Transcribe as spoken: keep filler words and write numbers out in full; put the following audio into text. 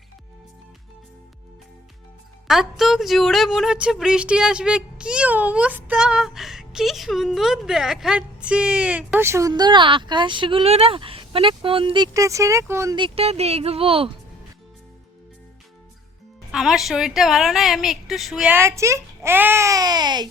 এত জোরে মনে হচ্ছে বৃষ্টি আসবে। কি অবস্থা, কি সুন্দর দেখাচ্ছে, সুন্দর আকাশগুলো না, মানে কোন দিকটা ছেড়ে কোন দিকটা দেখবো। আমার শরীরটা ভালো নয়, আমি একটু শুয়ে আছি। এই।